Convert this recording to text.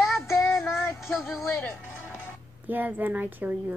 Then I killed you later. Yeah, then I kill you.